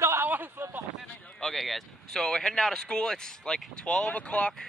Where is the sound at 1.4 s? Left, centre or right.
Centre.